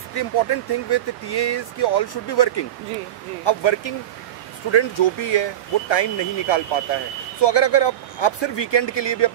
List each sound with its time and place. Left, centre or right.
0.1 s speech: left
3.4 s speech: left